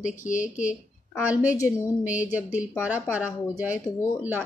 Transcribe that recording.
देखिए कि आलम जुनून में जब दिल पारा पारा हो जाए तो वो ला।